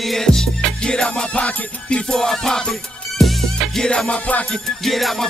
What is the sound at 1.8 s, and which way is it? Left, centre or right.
Music, left.